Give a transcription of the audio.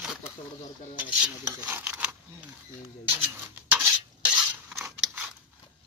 ପଛପଟ ସରକାର ଅଛି ନବୀନ। ଯାଇଛି।